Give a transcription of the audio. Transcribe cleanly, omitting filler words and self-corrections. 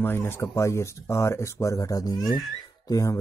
Minus का पाई are square घटा देंगे तो यहाँ।